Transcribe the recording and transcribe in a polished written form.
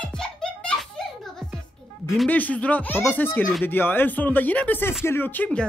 1500 baba ses geliyor. 1500 lira baba ses geliyor dedi ya. En sonunda yine bir ses geliyor. Kim geldi?